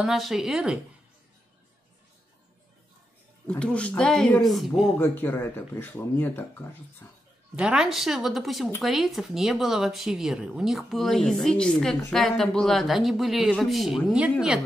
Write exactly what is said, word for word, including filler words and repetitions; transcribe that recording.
Нашей эры утруждают себя. От веры В Бога, Кира, это пришло, мне так кажется. Да раньше, вот, допустим, у корейцев не было вообще веры. У них была Нет, языческая какая-то была, тоже. Они были Почему? Вообще... Они Нет, нет.